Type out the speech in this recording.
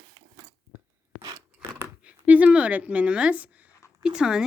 Bizim öğretmenimiz bir tane